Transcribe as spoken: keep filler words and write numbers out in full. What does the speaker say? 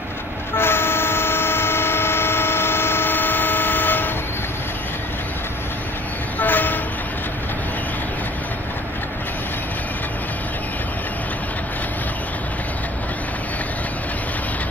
(no speech)